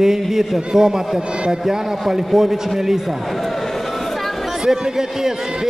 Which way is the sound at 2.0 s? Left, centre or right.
Centre.